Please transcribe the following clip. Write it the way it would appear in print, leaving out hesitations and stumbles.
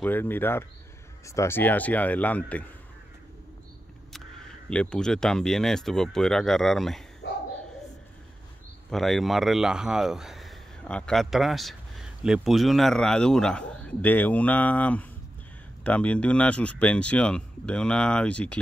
Puedes mirar, está así hacia adelante. Le puse también esto para poder agarrarme, para ir más relajado. Acá atrás le puse una herradura también de una suspensión de una bicicleta.